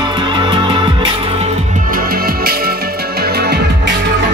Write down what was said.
(no speech)